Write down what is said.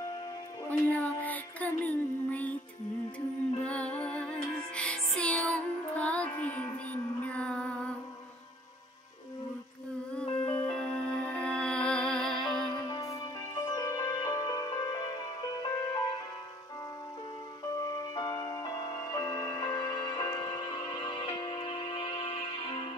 Wala kaming may tutumbas sa iyong pag-ibig na wagas.